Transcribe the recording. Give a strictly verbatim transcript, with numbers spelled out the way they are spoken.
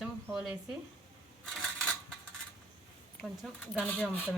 హోలేసి కొంచెం ఘనజీవామృతం.